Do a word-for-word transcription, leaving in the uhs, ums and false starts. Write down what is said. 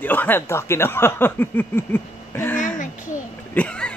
What I'm talking about. I'm a kid.